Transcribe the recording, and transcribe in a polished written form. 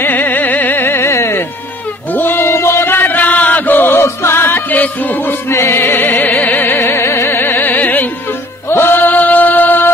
U moga dragog slatke su usne.